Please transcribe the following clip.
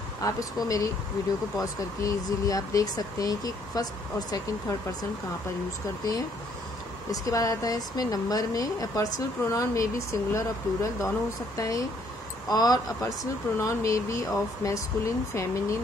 आप इसको मेरी वीडियो को पॉज करके इजीली आप देख सकते हैं कि फर्स्ट और second third person कहाँ पर यूज़ करते हैं। इसके बाद आता है इसमें नंबर में, a personal pronoun may be singular और प्लूरल दोनों हो सकता है, और a personal pronoun may be of masculine, feminine।